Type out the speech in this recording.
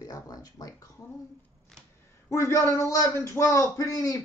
The Avalanche, Mike Connolly. We've got an 11-12 Panini.